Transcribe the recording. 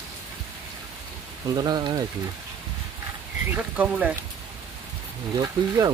Untungnya ngene sih. Engko tiga mulai. Ya piye?